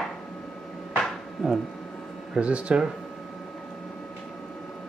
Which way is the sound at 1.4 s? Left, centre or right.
Centre.